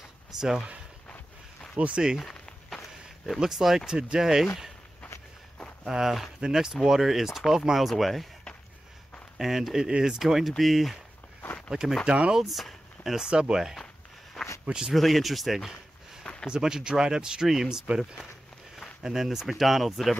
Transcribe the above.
So we'll see. It looks like today the next water is 12 miles away, and it is going to be like a McDonald's and a Subway, which is really interesting. There's a bunch of dried up streams, and then this McDonald's that